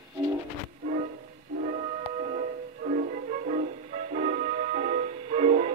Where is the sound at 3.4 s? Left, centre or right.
Centre.